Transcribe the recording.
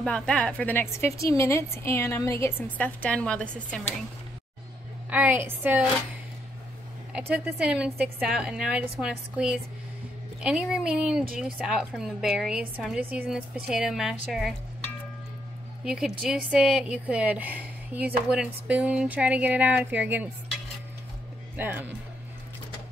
About that for the next 50 minutes, and I'm gonna get some stuff done while this is simmering. Alright, so I took the cinnamon sticks out, and now I just want to squeeze any remaining juice out from the berries. So I'm just using this potato masher. You could juice it, you could use a wooden spoon, try to get it out if you're against